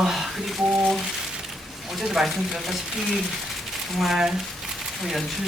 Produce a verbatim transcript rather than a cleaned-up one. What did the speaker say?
그리고 어제도 말씀드렸다시피 정말 저희 연출.